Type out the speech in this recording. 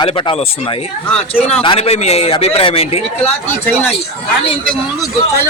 గాలిపటాలు వస్తున్నాయి. చైనా. దానిపై మీ అభిప్రాయం ఏంటి? ఈ క్లాత్ చైనా, కానీ ఇంతకు ముందు చైనా.